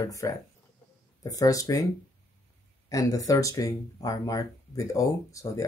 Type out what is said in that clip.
Fret. The first string and the third string are marked with O, so they